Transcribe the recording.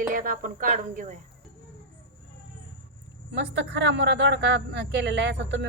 आता आपण काढून घेऊया. मस्त खरामोरा दोडका केलेला आहे असं तुम्ही.